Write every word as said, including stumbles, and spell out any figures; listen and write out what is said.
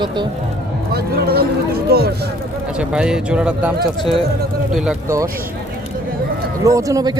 কত? আচ্ছা ভাই, এই জোড়াটার দাম চাচ্ছে দুই লাখ দশ। এগুলো ওজন হবে?